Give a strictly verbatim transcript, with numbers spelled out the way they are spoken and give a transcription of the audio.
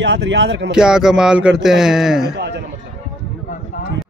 याद याद रखना, मतलब क्या कमाल करते हैं। तो आ जाना मतलब।